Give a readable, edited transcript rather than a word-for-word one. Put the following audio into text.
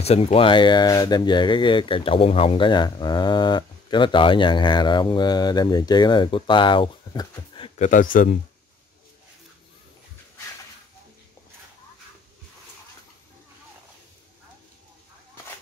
Xin của ai đem về cái chậu bông hồng cả nhà. Đó. Cái nó trời ở nhà Hà rồi ông đem về chi cái đó là của tao. Của tao xin.